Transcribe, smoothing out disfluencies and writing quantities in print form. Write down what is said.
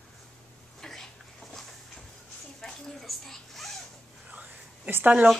Okay. See if I can do this thing. Están locas.